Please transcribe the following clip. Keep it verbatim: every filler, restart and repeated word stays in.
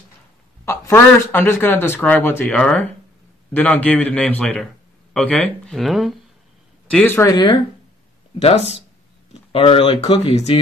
Uh, First, I'm just gonna describe what they are. Then I'll give you the names later. Okay? No. These right here, that's are like cookies. These.